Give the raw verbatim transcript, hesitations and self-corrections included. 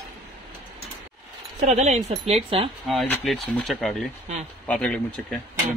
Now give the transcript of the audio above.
Sir, ಅದೆಲ್ಲ ಏನ್ sir, ಪ್ಲೇಟ್ಸಾ? ಹಾ, ಇದು ಪ್ಲೇಟ್ಸ್ ಮುಚ್ಚಕ್ಕಾಗ್ಲಿ, ಹಾ ಪಾತ್ರೆಗಳಿಗೆ ಮುಚ್ಚಕ್ಕೆ.